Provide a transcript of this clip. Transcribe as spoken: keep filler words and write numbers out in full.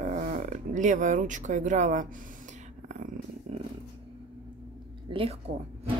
Левая ручка играла легко.